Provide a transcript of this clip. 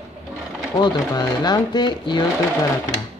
Otro para adelante y otro para atrás.